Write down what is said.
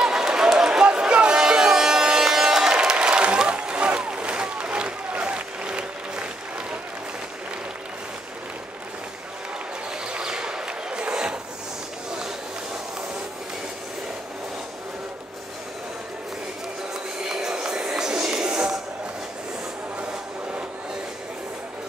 Let's go, Phil!